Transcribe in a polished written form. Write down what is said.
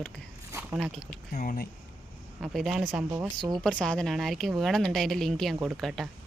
കൊടുക്ക്, ഓണാക്കി കൊടുക്ക്. ഓണായി. അപ്പോൾ ഇതാണ് സംഭവം. സൂപ്പർ സാധനമാണ്. ആർക്കും വേണമെന്നുണ്ടെങ്കിൽ അതിന്റെ ലിങ്ക് ഞാൻ കൊടുക്കാം കേട്ടോ.